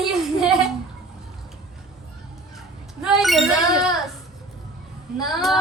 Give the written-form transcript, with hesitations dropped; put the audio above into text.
જોઈ લે, જોઈ લે. 10, 9.